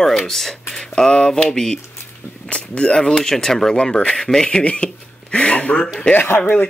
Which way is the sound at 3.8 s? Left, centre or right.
Left.